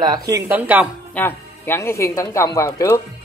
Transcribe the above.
Là khiên tấn công nha, gắn cái khiên tấn công vào trước.